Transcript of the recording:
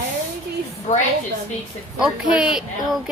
Branches speaks in third person now. Okay, we'll.